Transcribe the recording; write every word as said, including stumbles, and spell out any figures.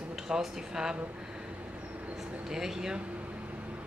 Gut raus, die Farbe. Das ist mit der hier.